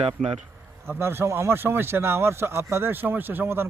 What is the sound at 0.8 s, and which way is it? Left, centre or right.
Speech, right.